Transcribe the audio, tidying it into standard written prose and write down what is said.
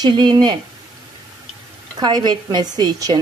Ekşiliğini kaybetmesi için.